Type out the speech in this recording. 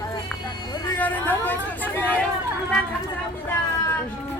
멀리 가는 정말 감사합니다.